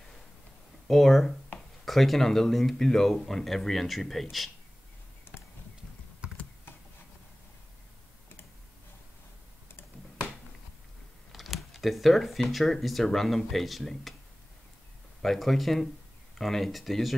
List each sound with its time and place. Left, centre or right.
0.8 s speech: centre
5.3 s a sound: left
6.2 s computer keyboard: centre
11.3 s speech: centre
15.2 s speech: centre